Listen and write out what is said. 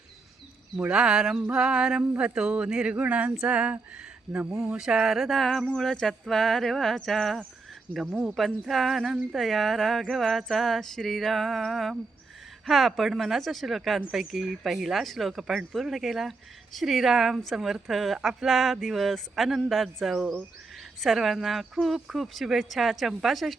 मुळारंभ आरंभ तो निर्गुणांचा, नमो शारदा मूळ चत्वार वाचा, गमू पंथानंत या राघवाचा श्रीराम. हा आपण मनाच्या श्लोकांपैकी पहिला श्लोक आपण पूर्ण केला. श्रीराम समर्थ. आपला दिवस आनंदात जावो. सर्वांना खूप खूप शुभेच्छा. चंपाषष्ठी.